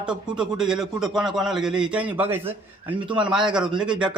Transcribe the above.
कुठं कुठं गेलं, कुठं कोणाकोणाला गेलं, हे त्यांनी बघायचं. आणि मी तुम्हाला माझ्या घरातून लगेच बॅग.